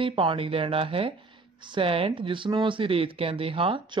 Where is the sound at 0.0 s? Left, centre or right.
Right.